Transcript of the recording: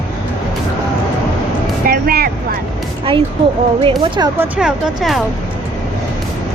The red one. I hope. Oh, wait. Watch out, watch out, watch out.